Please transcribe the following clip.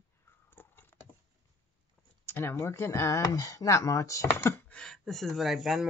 And I'm working on not much. This is what I've been